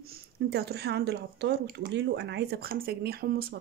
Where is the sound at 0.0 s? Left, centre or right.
Right.